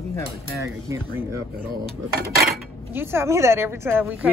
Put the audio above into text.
You have a tag, I can't ring it up at all. You tell me that every time we come.